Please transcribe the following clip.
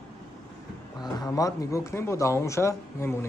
Марҳамат, нигоҳ кунем, бо давомша мемонем.